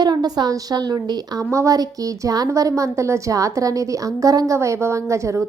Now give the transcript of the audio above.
2 సంవత్సరాల నుండి అమ్మవారికి జనవరి మంత్లో జాతర అనేది అంగరంగ వైభవంగా జరుగుతుంది.